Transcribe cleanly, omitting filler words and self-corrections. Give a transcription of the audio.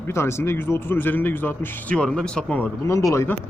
Bir tanesinde %30'un üzerinde, %60 civarında bir sapma vardı. Bundan dolayı da